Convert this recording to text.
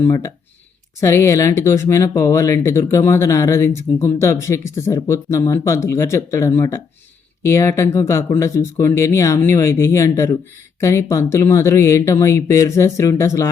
అనమాట. సరే, ఎలాంటి దోషమైనా పోవాలంటే దుర్గామాతను ఆరాధించి కుంకుమతో అభిషేకిస్తే సరిపోతుందమ్మా అని పంతులు గారు చెప్తాడనమాట. ఏ ఆటంకం కాకుండా చూసుకోండి అని యామిని వైదేహి అంటారు. కానీ పంతులు మాత్రం ఏంటమ్మా ఈ పేరు శాస్త్రం ఉంటే అసలు